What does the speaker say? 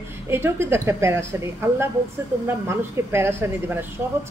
এটাও কিন্তু একটা প্যারাশানি। আল্লাহ বলছে তোমরা মানুষকে প্যারাশানি দিবে না, সহজ।